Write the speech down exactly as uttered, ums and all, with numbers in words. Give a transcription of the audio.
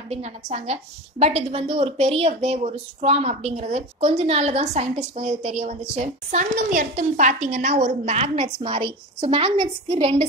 அப்படின்னு நினச்சாங்க. பட் இது வந்து ஒரு பெரிய வேவ், ஒரு ஸ்ட்ராம் அப்படிங்கிறது கொஞ்ச நாள்ல தான் சயின்டிஸ்ட் வந்து இது தெரிய வந்துச்சு. சன்னும் எர்த்தும் பார்த்தீங்கன்னா ஒரு மேக்னெட்ஸ் மாதிரி. ஸோ மேக்னெட்ஸ்க்கு ரெண்டு